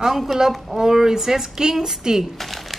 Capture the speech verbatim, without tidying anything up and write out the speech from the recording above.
Angkulap, or it says King's Tea.